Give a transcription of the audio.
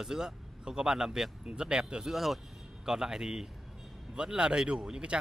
Ở giữa, không có bàn làm việc rất đẹp ở giữa thôi. Còn lại thì vẫn là đầy đủ những cái trang.